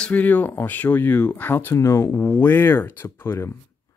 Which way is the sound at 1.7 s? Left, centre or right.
Left.